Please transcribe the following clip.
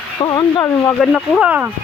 Oh, ang dami mo agad nakuha.